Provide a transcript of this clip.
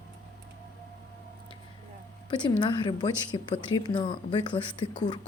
Потім на грибочки потрібно викласти курку.